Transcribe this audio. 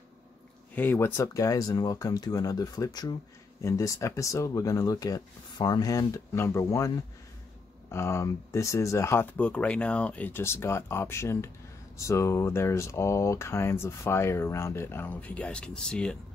Hey, what's up guys, and welcome to another flip through. In this episode, we're going to look at Farmhand number 1. This is a hot book right now. It just got optioned, so there's all kinds of fire around it. I don't know if you guys can see it.